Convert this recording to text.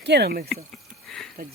Kena me këso?